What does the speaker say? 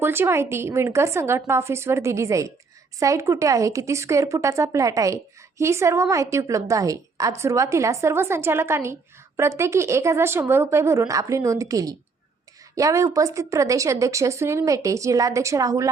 घरकुलची माहिती विणकर संघटना ऑफिसवर दिली जाईल. साईट कुठे आहे, किती स्क्वेअर फुटाचा फ्लॅट आहे, ही सर्व माहिती उपलब्ध आहे. आज सुरुवातीला सर्व संचालकांनी प्रत्येकी 1100 रुपये भरून आपली नोंद केली. यावेळी उपस्थित प्रदेश अध्यक्ष सुनील मेटे, जिल्हाध्यक्ष राहुल.